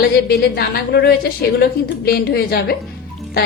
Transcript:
যে বেলের দানাগুলো রয়েছে সেগুলো কিন্তু ব্লেন্ড হয়ে যাবে। তাই।